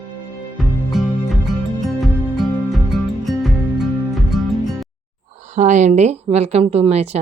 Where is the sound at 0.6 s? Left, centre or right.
Centre.